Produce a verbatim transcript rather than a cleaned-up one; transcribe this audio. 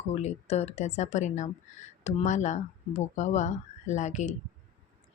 दुखवले तर त्याचा परिणाम तुम्हाला भोगावा लागेल.